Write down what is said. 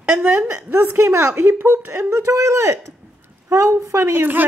And then this came out. He pooped in the toilet. How funny is that?